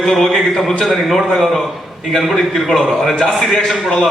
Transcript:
ಓಕೆಗಿಂತ ಮುಂಚೆ ನನಗೆ ನೋಡಿದಾಗ ಅವರು ಈಗ ಅನ್ಬಿಟ್ಟು ಹಿಂಗ್ ತಿರ್ಕೊಳ್ಳೋರು. ಅಂದ್ರೆ ಜಾಸ್ತಿ ರಿಯಾಕ್ಷನ್ ಕೊಡಲ್ಲ.